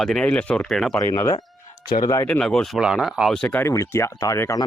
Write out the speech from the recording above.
17 ലക്ഷം റുപ്യാണ് പറയുന്നത്. ചെറുതായിട്ട് നെഗോഷ്യബിളാണ്. ആവശ്യക്കാർ വിളിക്കുക. താഴെ കാണുന്ന.